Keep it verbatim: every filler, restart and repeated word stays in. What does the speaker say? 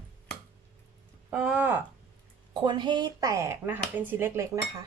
ก็ คนให้แตกนะคะ เป็นชิ้นเล็กๆนะคะ